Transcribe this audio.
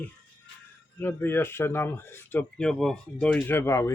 Żeby jeszcze nam stopniowo dojrzewały.